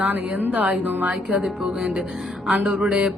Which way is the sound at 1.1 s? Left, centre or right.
Right.